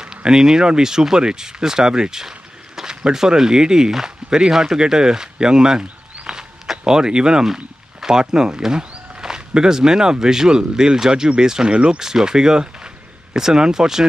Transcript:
And he need not be super rich, just average. But for a lady, very hard to get a young man or even a partner, because men are visual. They'll judge you based on your looks, your figure. It's an unfortunate